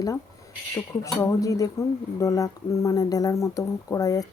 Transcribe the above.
তো খুব সহজেই দেখুন ডলা মানে ডেলার মতো করা যাচ্ছে।